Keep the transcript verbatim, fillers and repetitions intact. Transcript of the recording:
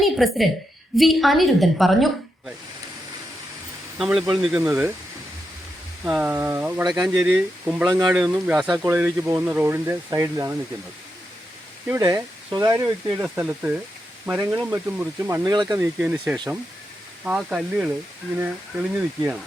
President V Anirudhan പറഞ്ഞു. നമ്മളിപ്പോൾ നിൽക്കുന്നത് ആ, വടക്കാഞ്ചേരി കുമ്പളങ്ങാട് നിന്നും വ്യാസ കോളേജിലേക്ക് പോകുന്ന റോഡിന്റെ സൈഡിലാണ് നിൽക്കുന്നത്. ഇവിടെ സ്വകാര്യ വ്യക്തിയുടെ സ്ഥലത്ത് മരങ്ങളും മറ്റും മുറിച്ച് മണ്ണുകളൊക്കെ നീക്കിയതിന് ശേഷം ആ കല്ലുകൾ ഇങ്ങനെ തെളിഞ്ഞു നിൽക്കുകയാണ്.